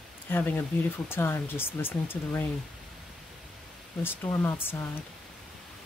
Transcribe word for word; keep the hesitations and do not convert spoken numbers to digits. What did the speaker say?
Having a beautiful time just listening to the rain. The storm outside.